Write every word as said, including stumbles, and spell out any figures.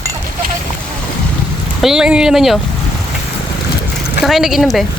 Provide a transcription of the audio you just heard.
Ano lang ininom naman nyo? Saan kayo nag-inom, be?